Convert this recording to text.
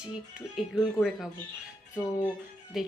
একটু এগরোল করে খাবো। তো।